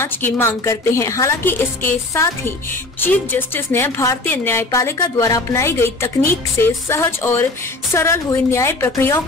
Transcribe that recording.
की मांग करते हैं। हालांकि इसके साथ ही चीफ जस्टिस ने भारतीय न्यायपालिका द्वारा अपनाई गई तकनीक से सहज और सरल हुई न्याय प्रक्रियाओं।